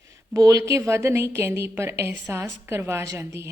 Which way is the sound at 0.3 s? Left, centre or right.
Right.